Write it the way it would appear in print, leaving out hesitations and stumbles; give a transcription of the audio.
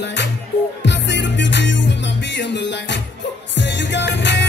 I see the future, you and my BM the light. Say you got a man.